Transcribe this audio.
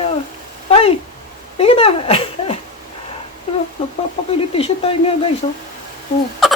Ay! Tingin na! Ano, nagpapakiliti siya tayo nga guys, oh. Oh.